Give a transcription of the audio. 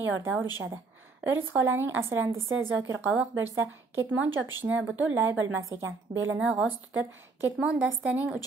Me'yorda urishadi. O'ris xolaning asrandisi Zokirqovoq bo'lsa, ketmon chopishni butunlay bilmas ekan. Belini g'oz tutib, ketmon dastaning.